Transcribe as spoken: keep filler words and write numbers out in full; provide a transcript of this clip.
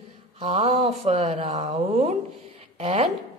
Half a round and.